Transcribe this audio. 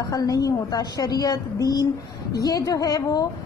दखल नहीं होता। शरीयत, दीन, ये जो है वो।